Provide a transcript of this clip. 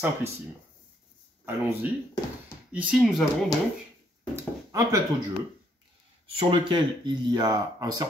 Simplissime. Allons-y. Ici, nous avons donc un plateau de jeu sur lequel il y a un certain